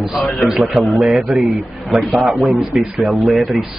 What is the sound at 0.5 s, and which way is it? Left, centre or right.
Speech, right.